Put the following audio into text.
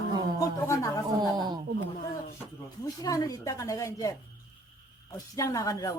그걸 또가 나갔었나 봐. 그래서 2시간을 있다가 내가 이제 시장 나가느라고.